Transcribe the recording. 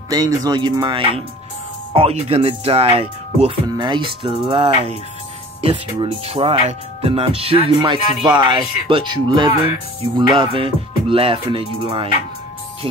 Thing is on your mind. Are you gonna die? Well, for now you're still alive. If you really try, then I'm sure you might survive. But you living, you loving, you laughing, and you lying. Can